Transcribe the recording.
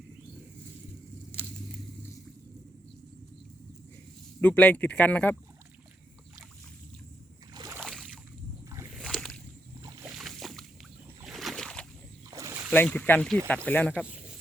ดูแปลงติดกันนะครับ แปลงติดกันที่ตัดไปแล้วนะครับ